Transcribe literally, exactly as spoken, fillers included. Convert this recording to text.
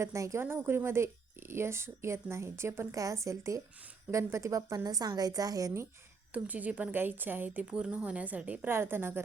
नाही किंवा नोकरीमध्ये यश येत नाही, जे पण काय असेल ते गणपती बाप्पांना सांगायचं आहे आणि तुमची जी पण काही इच्छा आहे ती पूर्ण होण्यासाठी प्रार्थना करा.